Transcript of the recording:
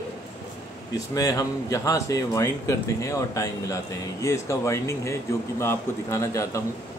इसमें हम यहाँ से वाइंड करते हैं और टाइम मिलाते हैं। ये इसका वाइंडिंग है जो कि मैं आपको दिखाना चाहता हूँ।